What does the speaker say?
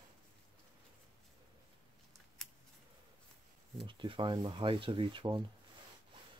You must define the height of each one.